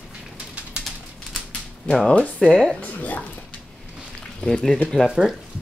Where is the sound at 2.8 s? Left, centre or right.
Left.